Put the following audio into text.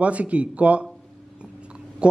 আছে কি? ক।